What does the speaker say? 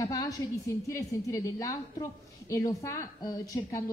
Capace di sentire il sentire dell'altro e lo fa cercando.